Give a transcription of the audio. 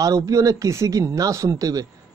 आरोपियों ने किसी की ना सुनते हुए।